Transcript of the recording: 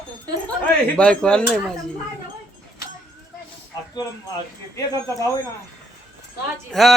बायको आली नाही माझी. तेच भाव आहे ना. हा.